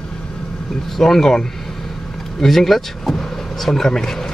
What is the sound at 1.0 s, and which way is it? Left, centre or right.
Speech, centre.